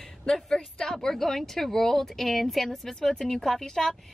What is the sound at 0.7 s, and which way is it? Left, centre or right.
Speech, centre.